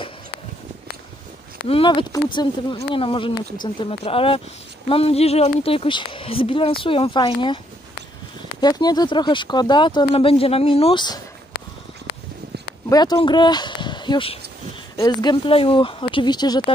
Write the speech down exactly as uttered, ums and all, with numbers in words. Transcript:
No nawet pół centymetra, nie no, może nie pół centymetra, ale mam nadzieję, że oni to jakoś zbilansują fajnie. Jak nie, to trochę szkoda, to ona będzie na minus. Bo ja tą grę już z gameplayu oczywiście, że tak.